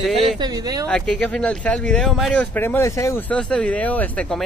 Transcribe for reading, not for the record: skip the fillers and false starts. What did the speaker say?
Sí, este video. Aquí hay que finalizar el video, Mario. Esperemos les haya gustado este video.